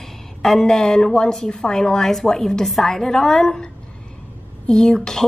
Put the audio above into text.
And then once you finalize what you've decided on, you